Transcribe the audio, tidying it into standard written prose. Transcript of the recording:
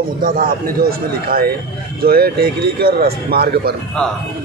मुद्दा था आपने जो उसमें लिखा है, जो है टेकरीकर मार्ग पर। हाँ।